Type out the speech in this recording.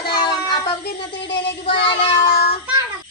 അപ്പൊ നമുക്ക് ഇന്നത്തെ വീഡിയോയിലേക്ക് പോയാലോ?